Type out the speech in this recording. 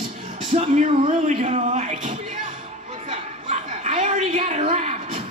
Something you're really gonna like. What's that? What's that? I already got it wrapped.